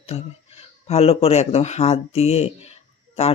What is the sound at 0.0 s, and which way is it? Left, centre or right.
Speech, left.